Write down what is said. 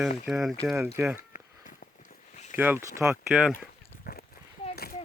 Gel gel gel gel. Gel tutak gel.